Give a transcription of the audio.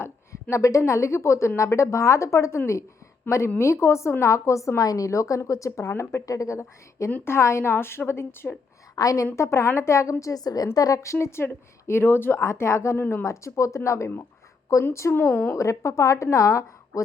నా బిడ్డ నలిగిపోతుంది, నా బిడ్డ బాధపడుతుంది. మరి మీకోసం నా కోసం ఆయన ఈ లోకానికి వచ్చి ప్రాణం పెట్టాడు కదా. ఎంత ఆయన ఆశీర్వదించాడు, ఆయన ఎంత ప్రాణత్యాగం చేశాడు, ఎంత రక్షణ ఇచ్చాడు. ఈరోజు ఆ త్యాగాన్ని నువ్వు మర్చిపోతున్నావేమో. కొంచెము రెప్పపాటున.